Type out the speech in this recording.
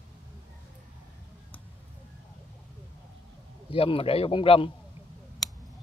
Dâm mà để vô bóng râm.